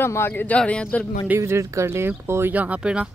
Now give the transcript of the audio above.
हम आगे जा रहे हैं, इधर मंडी विजिट कर ले और यहाँ पे ना।